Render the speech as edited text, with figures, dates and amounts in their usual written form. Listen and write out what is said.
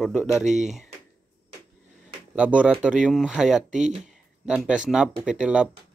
Produk dari Laboratorium Hayati dan Pesnab UPT Lab